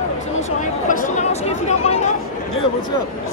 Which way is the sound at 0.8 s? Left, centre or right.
Left.